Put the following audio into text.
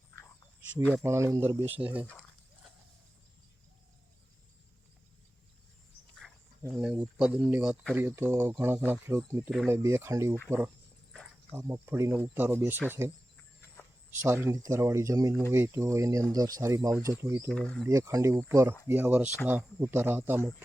સૂયાપણાની અંદર બેસે છે. અને ઉત્પાદનની વાત કરીએ તો ઘણા ઘણા ખેડૂત મિત્રોને બે ખાંડી ઉપર આ મગફળીનો ઉતારો બેસે છે. સારી નિતારવાળી જમીન હોય તો એની અંદર સારી માવજત હોય તો બે ખાંડી ઉપર ગયા વર્ષના ઉતારા હતા. મગફળી.